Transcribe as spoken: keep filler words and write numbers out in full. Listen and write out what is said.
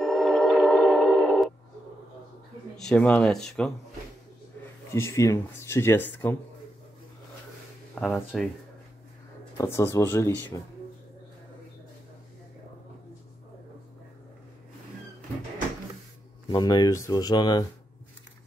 Siemaneczko. Dziś film z trzydziestką, a raczej to, co złożyliśmy. Mamy już złożone.